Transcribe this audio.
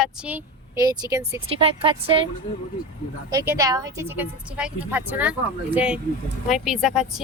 খাচ্ছি, এই চিকেন 65 খাচ্ছে, একে দেওয়া হয়েছে চিকেন 65, কিন্তু খাচ্ছে না। যে আমি পিৎজা খাচ্ছি।